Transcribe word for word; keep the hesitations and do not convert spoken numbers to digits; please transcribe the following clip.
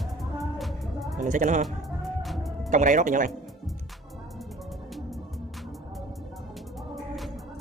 Mình sẽ cho nó cong ở đây rót đi nha các bạn.